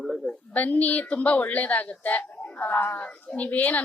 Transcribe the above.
ಬನ್ನಿ, ತುಂಬಾ ಒಳ್ಳೇದಾಗುತ್ತೆ. ನೀವೇನ್.